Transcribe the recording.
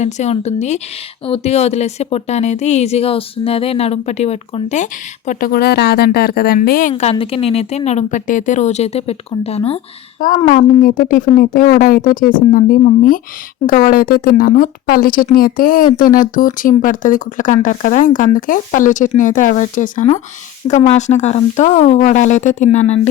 ఉంటుంది. ఉత్తిగా వదిలేస్తే పొట్ట అనేది ఈజీగా వస్తుంది. అదే నడుం పట్టి పట్టుకుంటే పొట్ట కూడా రాదంటారు కదండి. ఇంకా అందుకే నేనైతే నడుం పట్టి అయితే రోజైతే పెట్టుకుంటాను. మార్నింగ్ అయితే టిఫిన్ అయితే వడ అయితే చేసిందండి మమ్మీ. ఇంకా వడ అయితే తిన్నాను. పల్లి చట్నీ అయితే తినద్దు, చీమ పడుతుంది కుట్లకి అంటారు కదా, ఇంకా అందుకే పల్లి చట్నీ అయితే అవాయిడ్ చేశాను. ఇంకా మాసిన కారంతో వడాలు అయితే తిన్నానండి.